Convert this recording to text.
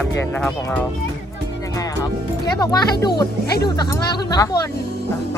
น้ำเย็นนะครับของเรา ยังไงอะครับ เจ๊บอกว่าให้ดูดจากข้างล่างขึ้นมาข้างบน